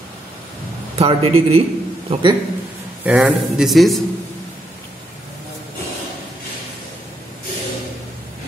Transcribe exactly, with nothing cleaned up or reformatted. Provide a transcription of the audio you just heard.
thirty degree, okay, and this is.